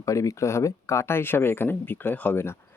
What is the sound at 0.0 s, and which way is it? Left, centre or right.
Speech, left.